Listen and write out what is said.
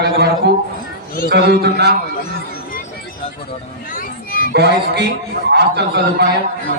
వరకు చదువుతున్న బాయ్స్ కి హాస్టల్ సదుపాయం.